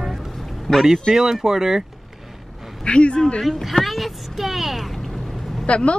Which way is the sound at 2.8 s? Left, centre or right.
Left.